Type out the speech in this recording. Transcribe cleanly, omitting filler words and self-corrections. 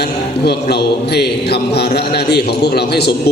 พวกเราให้ทำภาระหน้าที่ของพวกเราให้สมบูรณ์